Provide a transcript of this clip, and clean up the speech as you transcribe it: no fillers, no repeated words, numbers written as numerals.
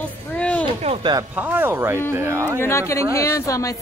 Through. Check out that pile right there. You're not getting hands on my